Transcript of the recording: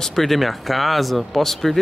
Posso perder minha casa, posso perder.